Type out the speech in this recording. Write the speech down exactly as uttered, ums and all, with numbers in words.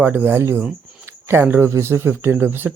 వాటి value ten rupees, fifteen rupees.